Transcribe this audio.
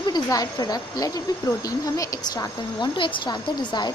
भी desired product, let it be protein, हमें extract करना, want to extract the desired.